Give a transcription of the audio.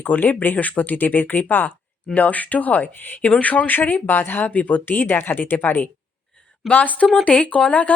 করলে বৃহস্পতি দেবের কৃপা নষ্ট হয় এবং সংসারে বাধা বিপত্তি দেখা দিতে পারে। বাস্তুমতে কলা।